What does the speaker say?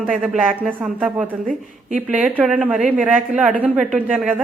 అయితే బ్లాక్నెస్ అంతా పోతుంది. ఈ ప్లేట్ చూడండి, మరి మిరాకిల్ అడుగును పెట్టి ఉంచాను కదా.